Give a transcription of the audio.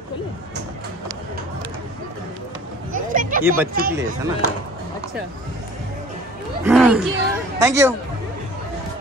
ये बच्चों के लिए है ना। अच्छा। Thank you. Thank you.